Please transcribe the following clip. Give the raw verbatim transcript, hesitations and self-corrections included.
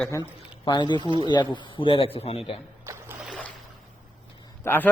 দেখেন পানি দিয়ে ইয়া ফুরে রাখছে পানিটা। তো আশা।